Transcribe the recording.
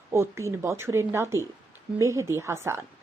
ও 3 বছরের নাতি মেহেদী হাসান।